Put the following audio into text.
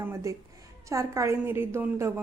त्यामध्ये 4 काळी मिरी, 2 लवंग.